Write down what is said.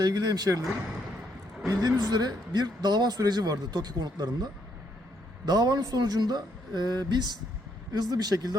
Sevgili hemşehrilerim, bildiğiniz üzere bir dava süreci vardı TOKİ konutlarında. Davanın sonucunda biz hızlı bir şekilde